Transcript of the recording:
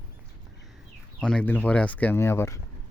অনেকদিন পরে আজকে আমি আবার।